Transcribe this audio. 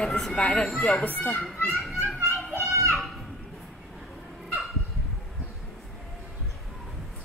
বাইরের কি অবস্থা।